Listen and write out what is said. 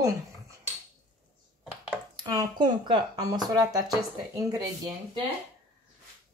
Bun. Acum că am măsurat aceste ingrediente,